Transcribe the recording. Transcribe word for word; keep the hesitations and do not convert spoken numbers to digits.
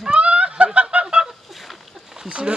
You see that?